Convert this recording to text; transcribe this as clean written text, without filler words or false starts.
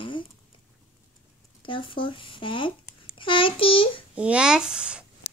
The four said, Daddy? Yes.